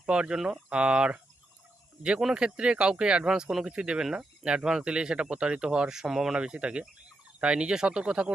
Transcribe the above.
পাওয়ার জন্য। আর যে কোনো ক্ষেত্রে কাউকে অ্যাডভান্স কোনো কিছুই দেবেন না, অ্যাডভান্স দিলে সেটা প্রতারিত হওয়ার সম্ভাবনা বেশি থাকে। তাই নিজে সতর্ক থাকুন।